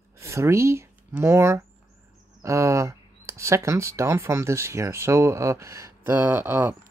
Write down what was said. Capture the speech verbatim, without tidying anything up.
Three more uh, seconds down from this here. So uh, the uh,